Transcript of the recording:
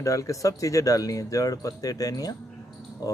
डाल के सब चीज़ें डालनी है, जड़, पत्ते, टहनियाँ।